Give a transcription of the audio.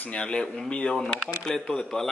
Enseñarle un video no completo de toda la